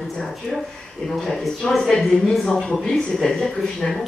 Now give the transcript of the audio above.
Littérature. Et donc la question est celle des mines anthropiques, c'est-à-dire que finalement